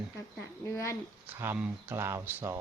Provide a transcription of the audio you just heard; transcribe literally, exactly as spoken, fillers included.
กับตักเตือน คำกล่าวส